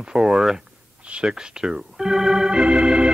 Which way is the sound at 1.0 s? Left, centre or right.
Centre.